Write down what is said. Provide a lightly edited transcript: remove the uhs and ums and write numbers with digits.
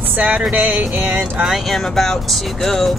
Saturday, and I am about to go